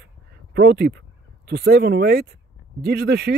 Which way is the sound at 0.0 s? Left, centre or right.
Right.